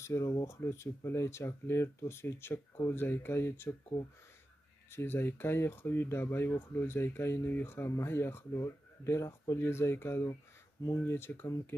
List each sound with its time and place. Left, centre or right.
0.0 s speech: left
4.9 s speech: left